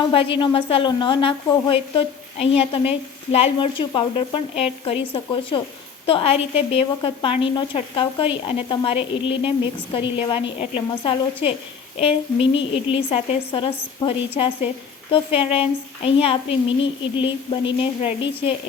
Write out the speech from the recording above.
પાઉંભાજીનો મસાલો ન નાખવો હોય તો અહીંયા તમે લાલ મરચું પાવડર પણ એડ કરી શકો છો. તો આ રીતે બે વખત પાણીનો છંટકાવ કરી અને તમારે ઇડલીને મિક્સ કરી લેવાની, એટલે મસાલો છે એ મિની ઇડલી સાથે સરસ ભરી જશે. તો ફ્રેન્ડ્સ, અહીંયા આપણી મિની ઇડલી બનીને રેડી છે.